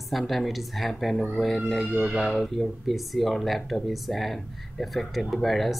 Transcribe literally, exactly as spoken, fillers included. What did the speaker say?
Sometimes it is happen when your your P C or laptop is uh, affected by virus.